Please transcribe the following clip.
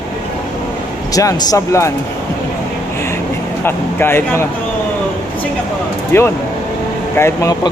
John Sablan. Kahit mga Singapore. Yun. Kahit mga pag